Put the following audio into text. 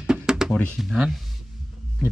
Original.